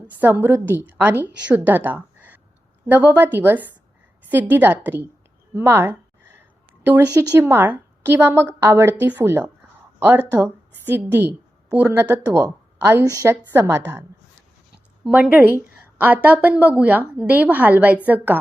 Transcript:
समृद्धी आणि शुद्धता. नववा दिवस सिद्धिदात्री. माळ, तुळशीची माळ किंवा मग आवडती फुलं. अर्थ सिद्धी, पूर्णतत्व, आयुष्यात समाधान. मंडळी, आता आपण बघूया देव हलवायचं का?